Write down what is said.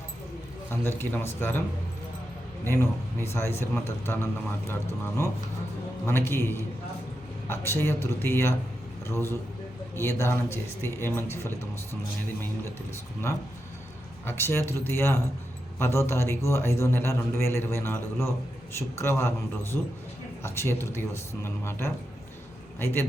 అందరికీ నమస్కారం. నేను మీ సాయి శర్మ దత్తానంద మాట్లాడుతున్నాను. మనకి అక్షయ తృతీయ రోజు ఏ దానం చేస్తే ఏ మంచి ఫలితం వస్తుందనేది మెయిన్గా తెలుసుకుందాం. అక్షయ తృతీయ 10వ తారీఖు 5వ నెల 2024లో శుక్రవారం రోజు అక్షయ తృతీయ వస్తుందన్నమాట. అయితే.